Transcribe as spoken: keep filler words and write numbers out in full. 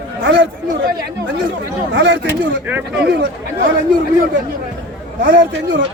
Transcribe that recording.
നാലായിരത്തി അഞ്ഞൂറ്, അഞ്ഞൂറ്, നാലായിരത്തി അഞ്ഞൂറ്, അഞ്ഞൂറ്, നാലഞ്ഞൂറ്, മുന്നോട്ട്, നാലായിരത്തി അഞ്ഞൂറ്.